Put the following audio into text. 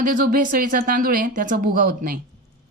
जो भेसळीचा तांदूळ आहे त्याचा भुगा होत नाही.